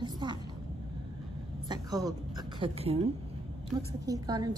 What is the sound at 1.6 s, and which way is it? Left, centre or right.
A woman's voice, centre.